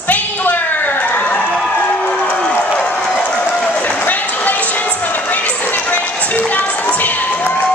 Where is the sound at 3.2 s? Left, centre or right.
Centre.